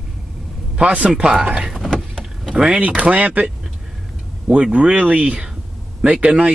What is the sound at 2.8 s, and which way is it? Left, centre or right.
Speech, right.